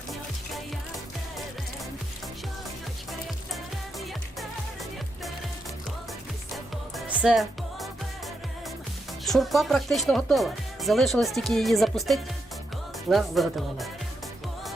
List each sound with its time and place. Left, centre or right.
3.1 s music: centre
6.9 s music: centre
9.2 s speech: centre